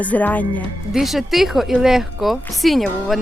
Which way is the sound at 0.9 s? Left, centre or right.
Centre.